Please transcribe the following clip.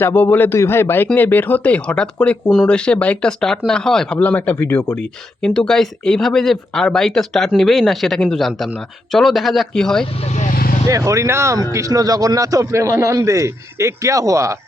যাবো বলে দুই ভাই বাইক নিয়ে বের হতেই হঠাৎ করে কোনো রেসে বাইকটা স্টার্ট না হয়, ভাবলাম একটা ভিডিও করি। কিন্তু গাইস এইভাবে যে আর বাইকটা স্টার্ট নেবেই না সেটা কিন্তু জানতাম না। চলো দেখা যাক কি হয়। এ হরিনাম কৃষ্ণ জগন্নাথ প্রেমানন্দে, এ ক্যা হুয়া।